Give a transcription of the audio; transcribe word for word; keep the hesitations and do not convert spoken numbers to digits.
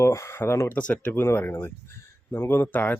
അപ്പോൾ അതാണ് ഇവിടുത്തെ സെറ്റപ്പ് എന്ന് പറയുന്നത്. നമുക്കൊന്ന് താഴെ.